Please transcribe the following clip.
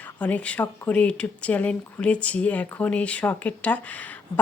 অনেক শখ করে ইউটিউব চ্যানেল খুলেছি, এখন এই শখেরটা।